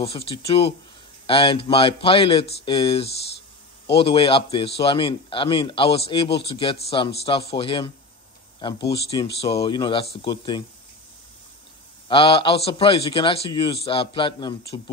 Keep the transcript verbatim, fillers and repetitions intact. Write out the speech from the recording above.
fifty-two, and my pilot is all the way up there. So I mean, I mean, I was able to get some stuff for him and boost him. So, you know, that's the good thing. Uh, I was surprised you can actually use uh, platinum to boost.